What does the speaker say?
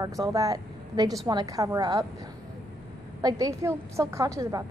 All that, they just want to cover up. Like, they feel self-conscious about.